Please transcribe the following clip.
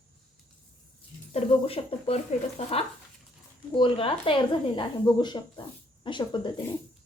तर बघू शकता, परफेक्ट असा हा गोल गळा तयार झालेला आहे. बघू शकता अशा पद्धतीने.